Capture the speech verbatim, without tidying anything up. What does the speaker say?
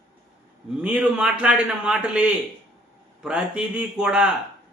మీరు మాట్లాడిన మాటలే ప్రతిదీ కూడా.